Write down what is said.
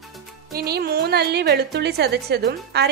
ഇനി 3 അല്ലി വെളുത്തുള്ളി ചതച്ചതും 1/2